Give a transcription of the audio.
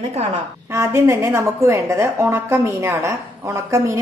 കാണാം. ആദ്യം തന്നെ നമുക്ക് വേണ്ടത് ഉണക്കമീനാണ്. ഉണക്കമീൻ.